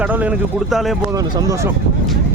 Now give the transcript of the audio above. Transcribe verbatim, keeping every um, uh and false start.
கடவுள் எனக்கு கொடுத்தாலே போதும், எனக்கு சந்தோஷம்.